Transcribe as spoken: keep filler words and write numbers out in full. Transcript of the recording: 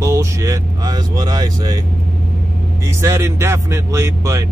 Bullshit, is what I say. He said indefinitely, but